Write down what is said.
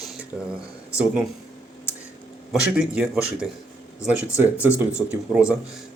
Все одно вашити є вашити. Значить, це 100% роза.